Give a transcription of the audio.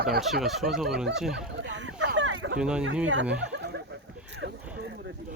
날씨가 추워서 그런지 유난히 힘이 드네.